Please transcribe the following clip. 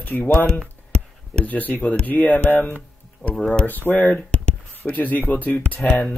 Fg1 is just equal to GMM over R squared, which is equal to 10